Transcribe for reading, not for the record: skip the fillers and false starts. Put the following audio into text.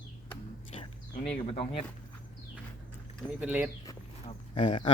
ตรงนี้ก็ไม่ต้องเฮ็ด ตรงนี้เป็นเลส เออ